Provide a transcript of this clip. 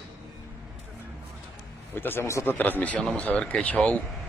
Ahorita hacemos otra transmisión, vamos a ver qué show.